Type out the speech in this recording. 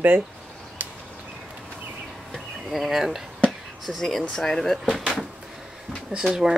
Bay. And this is the inside of it. This is where